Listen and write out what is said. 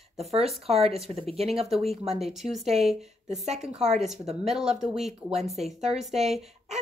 The first card is for the beginning of the week, Monday, Tuesday. The second card is for the middle of the week, Wednesday, Thursday. And